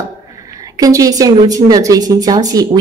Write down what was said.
根据现如今的最新消息，吴。